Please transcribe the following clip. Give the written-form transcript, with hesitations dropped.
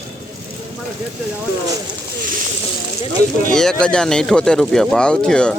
1078 રૂપિયા ભાવ થયો.